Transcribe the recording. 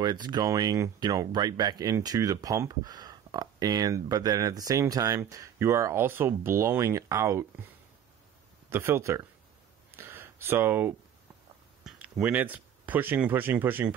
It's going, right back into the pump. But then at the same time, you are also blowing out the filter. So when it's pushing, pushing, pushing,